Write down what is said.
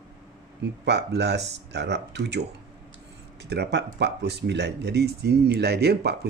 14 darab 7. Kita dapat 49. Jadi sini nilai dia 49.